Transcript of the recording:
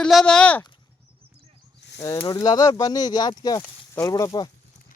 ಇಲ್ಲ ಅದ. ಏ ನೋಡಿಲ್ಲ ಅದ, ಬನ್ನಿ. ಇದು ಯಾತ್ಕೆ ತಳ್ಬಿಡಪ್ಪ.